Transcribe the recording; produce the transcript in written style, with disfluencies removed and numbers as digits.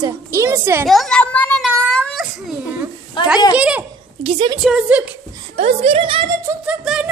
İyi misin? Ya sen bana ne yapıyorsun ya? Hadi geri. Gizemi çözdük. Özgür'ü nerede tuttuklarını